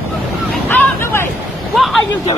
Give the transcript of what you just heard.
Out the way! What are you doing?